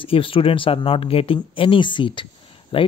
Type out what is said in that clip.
If students are not getting any seat, right?